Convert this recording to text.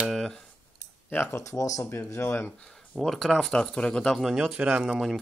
Jako tło sobie wziąłem Warcrafta, którego dawno nie otwierałem na moim